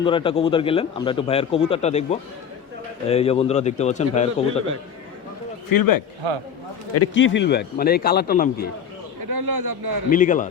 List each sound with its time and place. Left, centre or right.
0.0 s a man's voice: centre
5.7 s a man's voice: left
6.9 s a man's voice: left
9.2 s speech: right
10.1 s a man's voice: centre